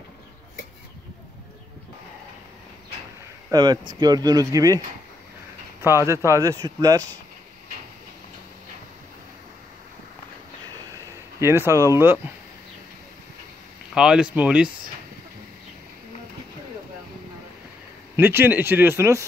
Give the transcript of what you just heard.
Evet, gördüğünüz gibi taze taze sütler. Yeni sağıldı. Halis muhlis. Niçin içiriyorsunuz?